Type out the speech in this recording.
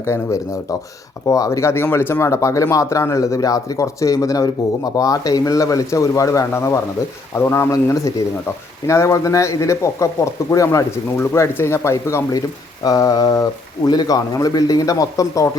ഒക്കെയാണ് വരുന്നത് കേട്ടോ. അപ്പോൾ അവർക്ക് അധികം വെളിച്ചം വേണ്ട, പകൽ മാത്രമാണ് ഉള്ളത്. രാത്രി കുറച്ച് കഴിയുമ്പോൾ അവർ പോകും. അപ്പോൾ ആ ടൈമിലുള്ള വെളിച്ചം ഒരുപാട് വേണ്ടെന്നാണ് പറഞ്ഞത്. അതുകൊണ്ടാണ് നമ്മൾ ഇങ്ങനെ സെറ്റ് ചെയ്തത് കേട്ടോ. പിന്നെ അതേപോലെ തന്നെ ഇതിൽ ഒക്കെ പുറത്തു കൂടി നമ്മൾ അടിച്ചിരിക്കുന്നു. ഉള്ളിൽ കൂടി അടിച്ചു കഴിഞ്ഞാൽ പൈപ്പ് കംപ്ലീറ്റും ഉള്ളിൽ കാണും. നമ്മൾ ബിൽഡിങ്ങിന്റെ മൊത്തം ടോട്ടൽ.